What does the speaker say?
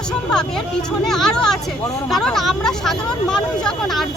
অসম্ভব, এর পিছনে আরও আছে। কারণ আমরা সাধারণ মানুষ যখন আর